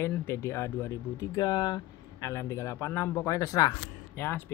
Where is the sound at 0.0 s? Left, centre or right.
Centre.